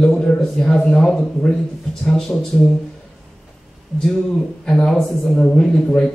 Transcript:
Loader, you have now really the potential to do analysis on a really great